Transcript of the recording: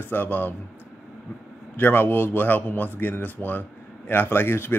Of Jeremiah Wells will help him once again in this one, and I feel like he should be.